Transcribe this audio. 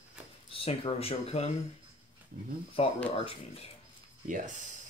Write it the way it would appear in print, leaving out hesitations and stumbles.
Synchro Shokun. Mm-hmm. Thought Ruler Archfiend. Yes.